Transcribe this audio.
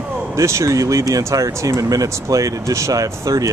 This year you lead the entire team in minutes played at just shy of 30.